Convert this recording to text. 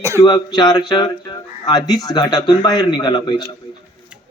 किंवा 4च्या आधीच घाटातून बाहेर निघाला पाहिजे.